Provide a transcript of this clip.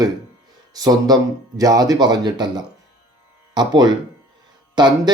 സ്വന്തം ജാതി പറഞ്ഞിട്ടല്ല. അപ്പോൾ തന്റെ